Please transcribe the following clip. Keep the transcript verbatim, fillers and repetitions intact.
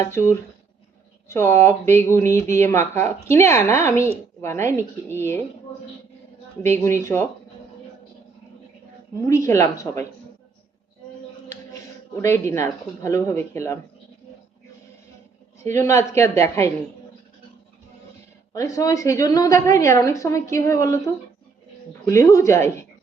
চানাচুর chop বেগুনি দিয়ে মাখা, কিনে আনা, আমি বানাইনি ইয়ে বেগুনি চপ। মুড়ি খেলাম সবাই, ওটাই ডিনার, খুব ভালোভাবে খেলাম। সেই জন্য আজকে আর দেখাইনি। অনেক সময় সেই জন্যও দেখাইনি, আর অনেক সময় কী হয় বলো তো, ভুলেও যাই।